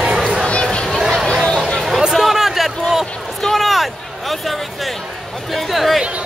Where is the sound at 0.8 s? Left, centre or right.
Centre.